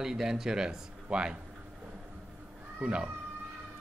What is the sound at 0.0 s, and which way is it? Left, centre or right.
Speech, centre.